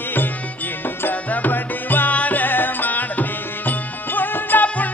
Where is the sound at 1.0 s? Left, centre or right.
Left.